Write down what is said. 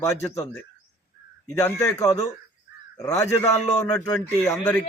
బాధ్యత ఉంది. ఇది అంతేకాదు, రాజధానిలో ఉన్నటువంటి అందరికీ.